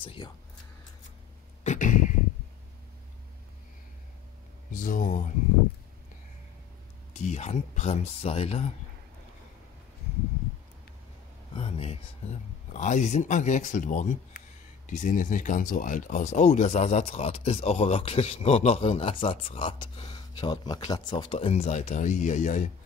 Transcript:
Hier. So, die Handbremsseile. Ah, nee. Ah, die sind mal gewechselt worden. Die sehen jetzt nicht ganz so alt aus. Oh, das Ersatzrad ist auch wirklich nur noch ein Ersatzrad. Schaut mal, Klatz auf der Innenseite. Eieiei.